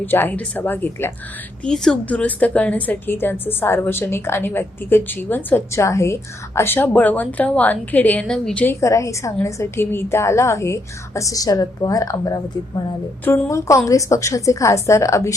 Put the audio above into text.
जाहीर सभा घेतल्या. ती चूक दुरुस्त करण्यासाठी त्यांचं सार्वजनिक आणि व्यक्तिगत जीवन स्वच्छ आहे अशा बळवंतराव वानखेडे यांना विजयी करा हे सांगण्यासाठी मी इथे आला आहे, असं शरद पवार अमरावतीत म्हणाले. तृणमूल काँग्रेस पक्षाचे खासदार.